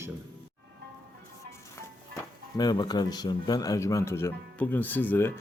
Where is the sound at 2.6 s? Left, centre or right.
Centre.